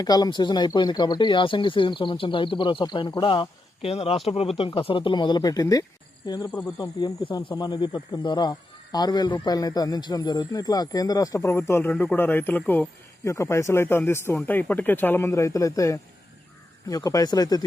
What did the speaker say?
కాలం season అయిపోయింది కాబట్టి యాసంగి సీజన్ సంబంధించిన రైతు భరోసా పైన కూడా కేంద్ర రాష్ట్ర ప్రభుత్వం కసరత్తులు మొదలుపెట్టింది. కేంద్ర ప్రభుత్వం పీఎం కిసాన్ సమ్మాన్ నిధి పథకం ద్వారా 6,000 రూపాయలనైతే అందించడం జరుగుతుంది. ఇట్లా కేంద్ర రాష్ట్ర ప్రభుత్వాలు రెండు కూడా రైతులకు ఈ యొక్క పైసలు అయితే అందిస్తూ ఉంటాయి. ఇప్పటికే చాలా మంది రైతులైతే ఈ యొక్క పైసలు అయితే